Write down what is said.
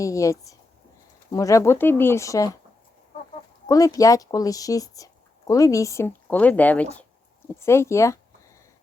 Яєць. Може бути більше. Коли 5, коли 6, коли 8, коли 9. І це є.